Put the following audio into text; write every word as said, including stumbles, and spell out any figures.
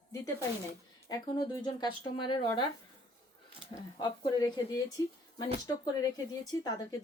দিতে পারি নাই। এখনও দুইজন কাস্টমারের অর্ডার অফ করে রেখে দিয়েছি, মানে স্টক করে রেখে দিয়েছি, তাদেরকে।